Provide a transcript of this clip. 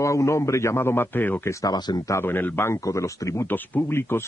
A un hombre llamado Mateo que estaba sentado en el banco de los tributos públicos.